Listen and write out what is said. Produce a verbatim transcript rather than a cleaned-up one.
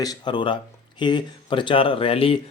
अरोरा. ही प्रचार रॅली.